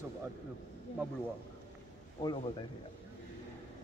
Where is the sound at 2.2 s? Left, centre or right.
Centre.